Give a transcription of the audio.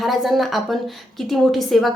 महाराजांना आपण किती मोठी सेवा.